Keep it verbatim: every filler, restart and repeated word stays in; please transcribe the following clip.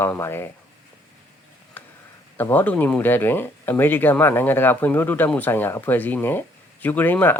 ဝင်ပါတယ်။သဘောတူညီမှုထဲတွင် အမေရိကန်မှနိုင်ငံတကာဖွံ့ဖြိုးတိုးတက်မှုဆိုင်ရာအဖွဲ့အစည်းနှင့် ယူကရိန်းမှ